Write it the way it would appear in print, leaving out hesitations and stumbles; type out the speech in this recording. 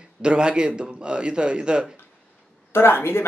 दुर्भाग्य यो त। तर हामीले।